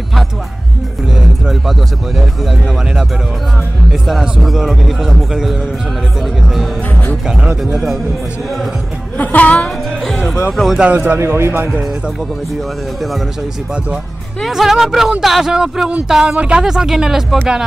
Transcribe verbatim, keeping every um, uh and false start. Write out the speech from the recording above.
Patois. Dentro del patois se podría decir de alguna manera, pero es tan absurdo lo que dijo esa mujer que yo creo que no se merece ni que se traduzca, ¿no? No tendría traducción posible. Se lo podemos preguntar a nuestro amigo Biman, que está un poco metido más en el tema con eso de Easy Patois. Sí, se lo hemos preguntado, se lo hemos preguntado. ¿Qué haces aquí en el Expocanarias?